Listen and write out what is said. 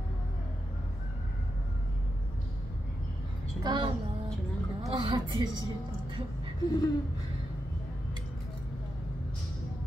Có.